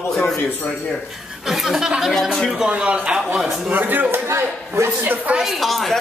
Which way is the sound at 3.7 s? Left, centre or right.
Right.